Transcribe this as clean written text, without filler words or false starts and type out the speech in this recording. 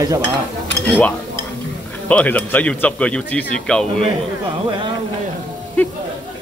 汁啊！好啊，可能其實唔使要汁嘅，要芝士夠啦喎。好啊，OK 啊。